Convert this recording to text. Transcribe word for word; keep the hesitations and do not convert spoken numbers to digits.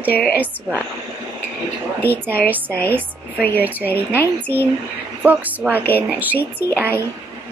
There as well. The tire size for your twenty nineteen Volkswagen G T I.